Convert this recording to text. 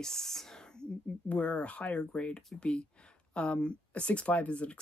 Where a higher grade would be. A 6.5 is an